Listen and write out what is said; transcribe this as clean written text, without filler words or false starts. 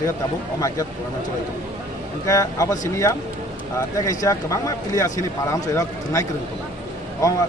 Tabuk omo hai khe tournament cholai tongo. Hwnkhe abo simi ya, tei kaisa kwbangma player chini para amchai rok thwngnai kwrwng tongo. O.